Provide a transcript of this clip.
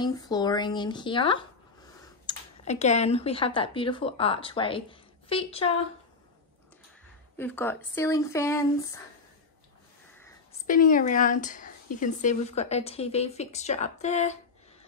Flooring in here. Again, we have that beautiful archway feature. We've got ceiling fans spinning around. You can see we've got a TV fixture up there.